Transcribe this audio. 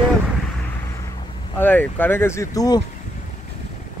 Olha aí, Carangas Itu.